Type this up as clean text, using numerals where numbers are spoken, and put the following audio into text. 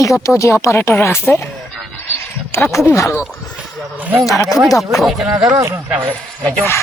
ব্যক্তিগত যে অপারেটর আছে তারা খুবই ভালো, তারা খুবই দক্ষ।